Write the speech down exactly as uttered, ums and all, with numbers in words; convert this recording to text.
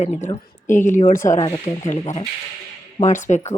ಅಂದಿದ್ರು, ಈಗ ಇಲ್ಲಿ ಏಳು ಸಾವಿರ ಆಗುತ್ತೆ ಅಂತ ಹೇಳಿದ್ದಾರೆ. ಮಾಡಿಸ್ಬೇಕು.